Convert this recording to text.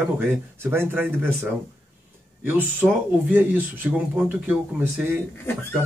Morrer, você vai entrar em depressão. Eu só ouvia isso. Chegou um ponto que eu comecei a ficar